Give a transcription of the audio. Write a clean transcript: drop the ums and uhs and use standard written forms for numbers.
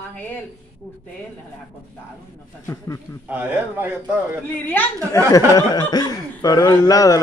Más él, usted le ha costado y no está A él más que todo. Lidiando. Por un lado.